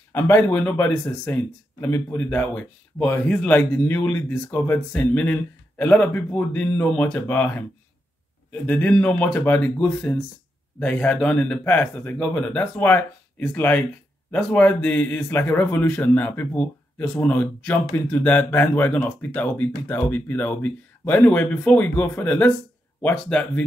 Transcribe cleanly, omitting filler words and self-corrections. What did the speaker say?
And by the way, nobody's a saint. Let me put it that way. But he's like the newly discovered saint, meaning a lot of people didn't know much about him. They didn't know much about the good things that he had done in the past as a governor. That's why it's like a revolution now. People just want to jump into that bandwagon of Peter Obi, Peter Obi, Peter Obi. But anyway, before we go further, let's watch that video.